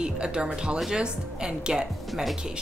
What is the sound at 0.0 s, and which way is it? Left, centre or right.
A woman's voice, centre.